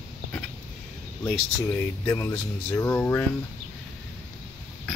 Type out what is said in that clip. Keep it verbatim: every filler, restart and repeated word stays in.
Laced to a Demolition Zero rim.